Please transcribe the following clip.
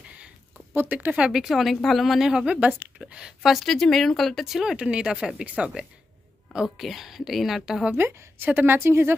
প্রত্যেকটা ফ্যাব্রিক্স অনেক ভালো মানের হবে। বাস ফার্স্টের যে মেরুন কালারটা ছিল এটা নিদা ফ্যাব্রিক্স হবে। ওকে, এটা ইনারটা হবে, সাথে ম্যাচিং হিজাব।